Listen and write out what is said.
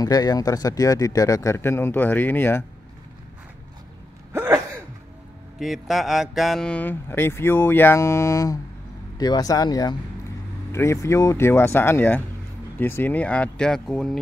Anggrek yang tersedia di Dara Garden untuk hari ini ya. Kita akan review yang dewasaan ya. Review dewasaan ya. Di sini ada.